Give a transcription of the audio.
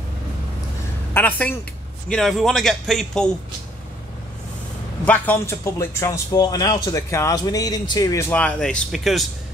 And I think, you know, if we want to get people back onto public transport and out of the cars, we need interiors like this, because